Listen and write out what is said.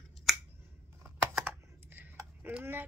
Not.